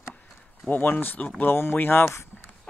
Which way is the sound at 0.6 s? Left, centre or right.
Left.